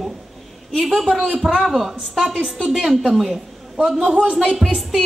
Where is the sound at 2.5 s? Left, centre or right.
Centre.